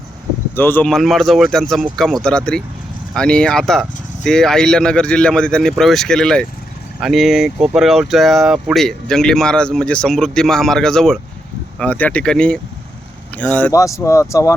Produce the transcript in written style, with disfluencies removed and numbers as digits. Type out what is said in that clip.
जवळजवळ मनमाडजवळ त्यांचा मुक्काम होता रात्री आणि आता ते अहिल्यानगर जिल्ह्यामध्ये त्यांनी प्रवेश केलेला आहे आणि कोपरगावच्या पुढे जंगली महाराज म्हणजे समृद्धी महामार्गाजवळ त्या ठिकाणी सुभाष चव्हाण.